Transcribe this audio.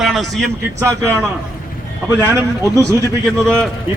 CM kids ആക്കുകയാണ്. അപ്പൊ ഞാനും ഒന്ന് സൂചിപ്പിക്കുന്നത്, ഈ